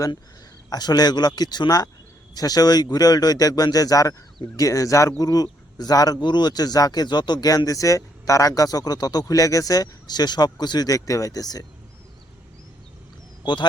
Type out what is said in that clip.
আসলে এগুলো কিচ্ছু না। শেষে ওই ঘুরে উল্টে ওই দেখবেন যে যার গুরু হচ্ছে যাকে যত জ্ঞান দিছে তার আজ্ঞাচক্র তত খুলে গেছে, সে সব কিছুই দেখতে পাইতেছে। কোথায়?